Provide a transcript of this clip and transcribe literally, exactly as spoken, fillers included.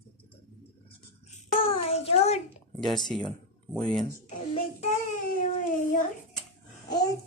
Ya el sillón. Muy bien.